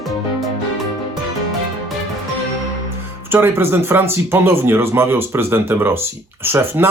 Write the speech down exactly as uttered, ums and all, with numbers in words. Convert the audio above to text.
Wczoraj prezydent Francji ponownie rozmawiał z prezydentem Rosji. Szef